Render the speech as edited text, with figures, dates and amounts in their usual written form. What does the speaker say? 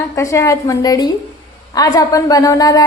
कसे आहात मंडळी? आज आपण बनवणार.